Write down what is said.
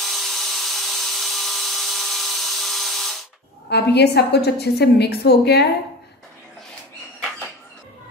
अब ये सब कुछ अच्छे से मिक्स हो गया है।